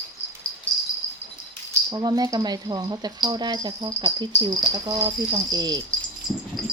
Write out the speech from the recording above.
เพราะว่าแม่กำไลทองเขาจะเข้าได้เฉพาะกับพี่ทิวแล้วก็พี่ทองเอก